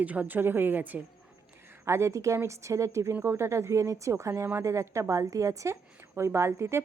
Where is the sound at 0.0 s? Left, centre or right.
Centre.